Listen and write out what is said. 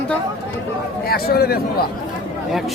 তো 100 হলে বেচবো।